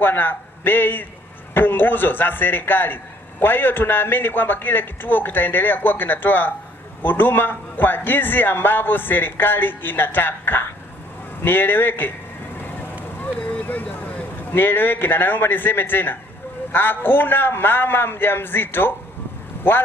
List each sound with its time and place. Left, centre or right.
0.0 s a man's voice: left
13.2 s vehicle: left
14.5 s a man's voice: left